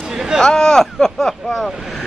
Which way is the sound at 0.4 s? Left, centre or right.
Centre.